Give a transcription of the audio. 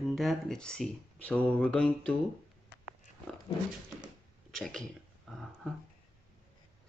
And that, let's see. So we're going to check here.